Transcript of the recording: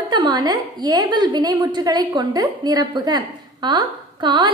பொருத்தமான ஏவல் வினைமுற்றுகளை கொண்டு நிரப்புக. ஆ.